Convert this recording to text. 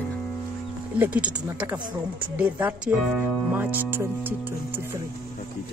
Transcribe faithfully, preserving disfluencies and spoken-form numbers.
Ile kitu tunataka from today, thirtieth March twenty twenty-three.